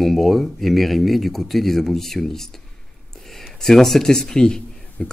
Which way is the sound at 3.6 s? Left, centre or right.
Centre.